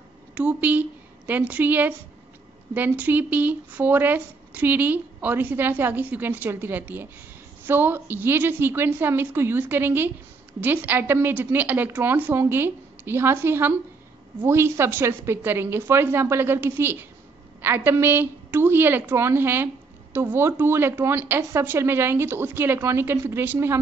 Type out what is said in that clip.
2p, then 3s, then 3p, 4s, 3d और इसी तरह से आगे सीक्वेंस चलती रहती है। सो ये जो सीक्वेंस है हम इसको यूज़ करेंगे, जिस एटम में जितने इलेक्ट्रॉन्स होंगे यहाँ से हम वही सब शेल्स पिक करेंगे। फॉर एग्जांपल अगर किसी एटम में 2 ही इलेक्ट्रॉन हैं तो वो 2 इलेक्ट्रॉन एस सब शेल में जाएंगे, तो उसकी इलेक्ट्रॉनिक कॉन्फ़िगरेशन में हम